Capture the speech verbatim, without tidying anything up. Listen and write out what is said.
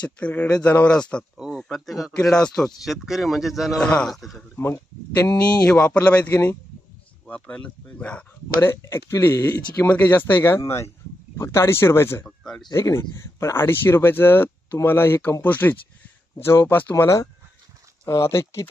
शेतकऱ्याकडे जनावर असतात, हो, प्रत्येक क्रीडा असतोच. शेतकरी म्हणजे जनावर हा. त्याच्याकडे. मग त्यांनी हे वापरलं पाहिजे की नाही? वापरायलाच पाहिजे. हा. बरं, ॲक्च्युली याची किंमत काही जास्त आहे का? नाही. फक्त अडीचशे रुपयाचं. फक्त अडीचशे. आहे की नाही? पण अडीचशे रुपयाचं तुम्हाला हे कंपोस्ट रिच जवळपास तुम्हाला अं, आता हे किती?